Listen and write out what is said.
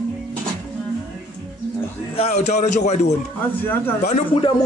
Ah, taura chokwadi wonde. Vanobuda.